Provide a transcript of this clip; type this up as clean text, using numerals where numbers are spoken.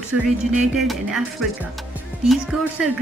Originated in Africa. These goats are